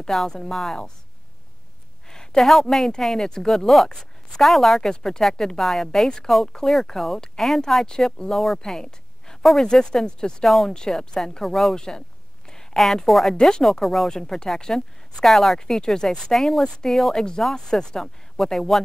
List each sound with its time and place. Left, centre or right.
0.0 s speech: centre
2.0 s a sound: centre
2.6 s speech: centre
6.0 s speech: centre
7.8 s speech: centre
8.7 s a sound: centre
9.6 s speech: centre
10.4 s speech: centre
10.7 s speech: centre
13.3 s speech: centre
15.8 s speech: centre